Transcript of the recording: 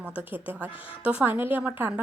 মতো খেতে হয়। তো ফাইনালি আমার ঠান্ডা।